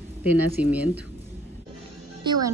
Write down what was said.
De nacimiento. Y bueno.